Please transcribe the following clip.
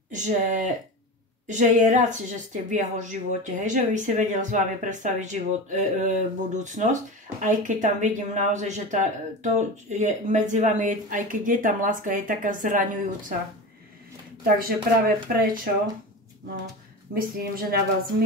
Že je rád, že ste v jeho živote, hej, že by si vedel s vami predstaviť život, budúcnosť, aj keď tam vidím naozaj, že to je medzi vami, aj keď je tam láska, je taká zraňujúca. Takže práve prečo, no, myslím, že na vás